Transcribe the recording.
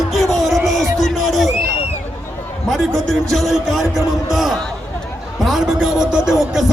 వారంలో వస్తున్నాడు. మరి కొద్ది నిమిషాలు ఈ కార్యక్రమం అంతా ప్రారంభం కాబోతుంది. ఒక్కసారి.